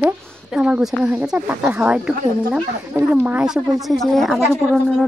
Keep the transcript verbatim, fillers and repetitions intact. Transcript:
আমার গোছানো হয়ে গেছে, আর টাকার হাওয়া একটু খেয়ে নিলাম। এদিকে মা এসে বলছে যে আমাকে পুরোনো।